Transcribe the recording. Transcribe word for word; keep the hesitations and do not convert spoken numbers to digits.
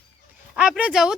આપણે જવું.